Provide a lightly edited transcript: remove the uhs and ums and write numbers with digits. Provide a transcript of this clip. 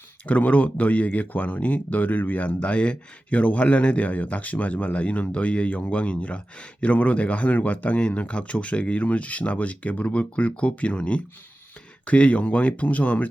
그러므로 너희에게 구하노니 너희를 위한 나의 여러 환난에 대하여 낙심하지 말라. 이는 너희의 영광이니라. 이러므로 내가 하늘과 땅에 있는 각 족속에게 이름을 주신 아버지께 무릎을 꿇고 비노니 그의 영광의 풍성함을